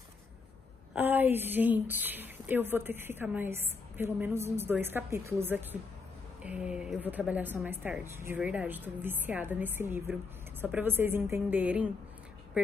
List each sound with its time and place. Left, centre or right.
0.9 s speech: centre